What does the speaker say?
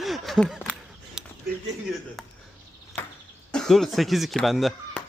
Dur, 8-2 bende.